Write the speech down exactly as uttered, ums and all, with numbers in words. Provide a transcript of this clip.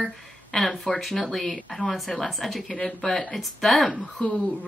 And unfortunately, I don't want to say less educated, but it's them who